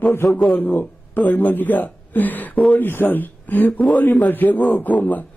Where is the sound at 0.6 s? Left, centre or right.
Left.